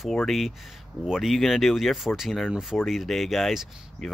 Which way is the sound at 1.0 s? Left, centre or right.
Centre.